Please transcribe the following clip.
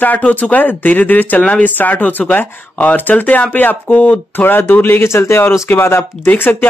Start हो चुका है, धीरे धीरे चलना भी स्टार्ट हो चुका है। और चलते यहाँ पे आपको थोड़ा दूर लेके चलते हैं और उसके बाद आप देख सकते हैं।